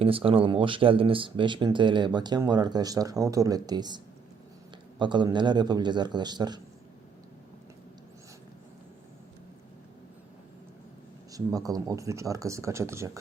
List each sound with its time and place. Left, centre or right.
0.0 s speech: right
11.3 s speech: centre